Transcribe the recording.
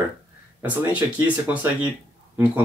Essa lente aqui você consegue encontrar.